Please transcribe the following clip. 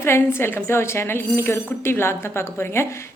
Friends, welcome to our channel. இன்றைக்கி ஒரு குட்டி விளாக் தான் பார்க்க போகிறீங்க.